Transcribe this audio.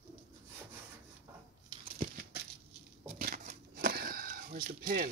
Where's the pin?